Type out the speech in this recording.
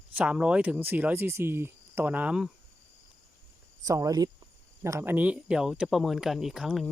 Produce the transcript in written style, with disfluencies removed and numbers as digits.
300ถึง400ซีซีต่อน้ำ200 ลิตรนะครับ อันนี้เดี๋ยวจะประเมินกันอีกครั้งหนึ่ง